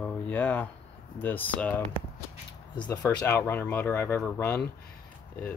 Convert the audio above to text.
So yeah, this is the first Outrunner motor I've ever run. It